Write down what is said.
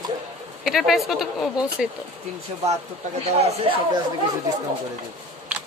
এটার প্রাইস কত বলছি তো? 372 টাকা দেওয়া আছে, শপে আসলে কিছু ডিসকাউন্ট করে দেব।